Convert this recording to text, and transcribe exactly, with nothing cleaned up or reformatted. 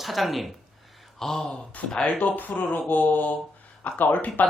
차장님, 아, 날도 푸르르고 아까 얼핏 봤.